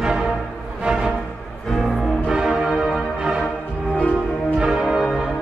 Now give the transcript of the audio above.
(no speech)